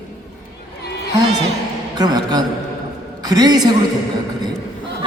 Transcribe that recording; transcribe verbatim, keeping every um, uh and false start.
하얀색? 그럼 약간 그레이색으로 될까요? 그레이?